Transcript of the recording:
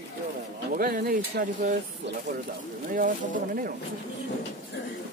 我感觉那个像就是死了或者咋回事，那要他不可能那种。